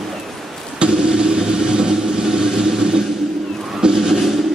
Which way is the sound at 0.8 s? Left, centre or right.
Right.